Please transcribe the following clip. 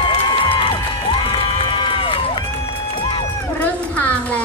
ครึ่งทางแล้ว